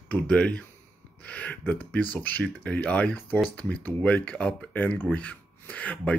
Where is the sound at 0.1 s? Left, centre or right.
Centre.